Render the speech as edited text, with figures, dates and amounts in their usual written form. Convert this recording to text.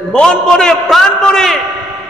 মন ভরে, প্রাণ ভরে।